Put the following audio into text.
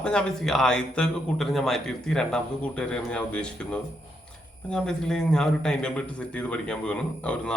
അപ്പോൾ ഞാൻ ബേസിക്കലി ആദ്യത്തെ കൂട്ടുകാരെ ഞാൻ മാറ്റി നിർത്തി, രണ്ടാമത്തെ കൂട്ടുകാരെയാണ് ഞാൻ ഉദ്ദേശിക്കുന്നത്. അപ്പോൾ ഞാൻ ബേസിക്കലി ഒരു ടൈം ടേബിൾ ഇട്ട് സെറ്റ് ചെയ്ത് പഠിക്കാൻ പോവാണ്. ഒരു